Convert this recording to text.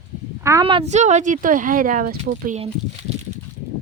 આમાં જો હજી તોય હાર આવે છે પોપૈયાની.